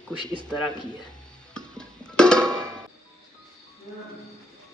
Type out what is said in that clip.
कुछ इस तरह की है।